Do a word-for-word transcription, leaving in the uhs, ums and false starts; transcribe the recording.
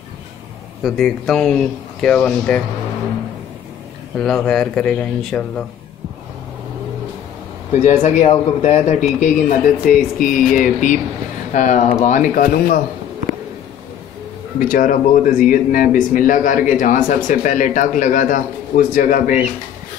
तो देखता हूँ क्या बनता है, अल्लाह खैर करेगा इंशाअल्लाह। तो जैसा कि आपको बताया था, टीके की मदद से इसकी ये पीप हवा निकालूंगा। बेचारा बहुत अजियत में, बिस्मिल्लाह करके जहाँ सबसे पहले टक लगा था उस जगह पे।